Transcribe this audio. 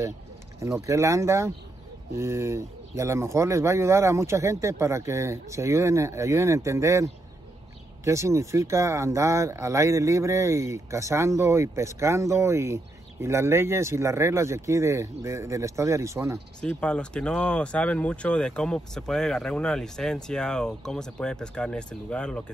En lo que él anda y a lo mejor les va a ayudar a mucha gente para que se ayuden a entender qué significa andar al aire libre y cazando y pescando y las leyes y las reglas de aquí del estado de Arizona. Sí, para los que no saben mucho de cómo se puede agarrar una licencia o cómo se puede pescar en este lugar o lo que